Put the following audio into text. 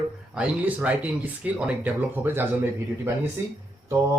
English writing skill অনেক develop হবে, যার জন্য এই ভিডিওটি বানিয়েছি। তো।